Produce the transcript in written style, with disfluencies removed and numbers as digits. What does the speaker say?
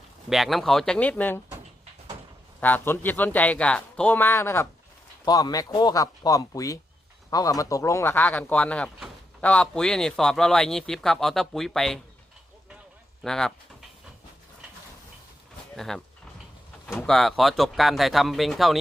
แบกน้ำเขาจักนิดนึง ถ้าสนจิตสนใจก็โทรมานะครับ พร้อมแมคโครครับพร้อมปุ๋ยเขาก็มาตกลงราคากันก่อนนะครับ แต่ว่าปุ๋ยอันนี้สอบละ120ครับเอาแต่ปุ๋ยไป นะครับ ผมก็ขอจบการถ่ายทำเพียงเท่านี้